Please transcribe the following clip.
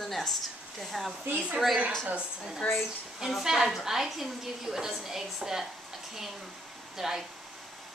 The nest to have These are very close to the nest. Great. In fact, I can give you a dozen eggs that I.